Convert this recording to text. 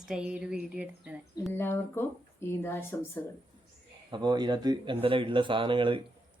ഈ ഒരു വീഡിയോ എടുത്തത്. എല്ലാവർക്കും ഈദാശംസകൾ. അപ്പോൾ ഇതിനകത്ത് എന്തെല്ലാം ഉള്ള സാധനങ്ങൾ?